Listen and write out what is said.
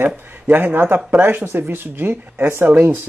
E a Renata presta um serviço de excelência.